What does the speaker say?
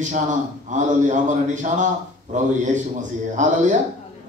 निशाना, हालेलुया। हमारा निशाना प्रभु यीशु मसीह है। हालेलुया।